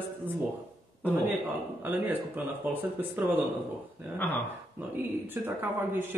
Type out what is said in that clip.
Z Włoch. Ale nie jest kupiona w Polsce, tylko jest sprowadzona z Włoch. Nie? Aha. No i czy ta kawa gdzieś się